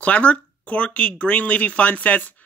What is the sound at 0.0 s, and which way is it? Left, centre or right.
A woman's voice, left.